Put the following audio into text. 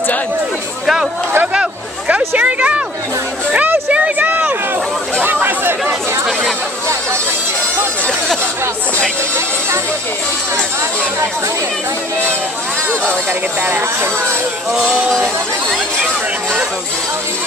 Done. Go, go, go. Go, Sherry, go! Go, Sherry, go! Oh, I gotta get that action.